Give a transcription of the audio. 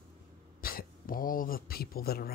All the people that are